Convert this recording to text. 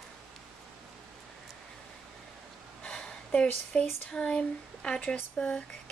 There's FaceTime, address book,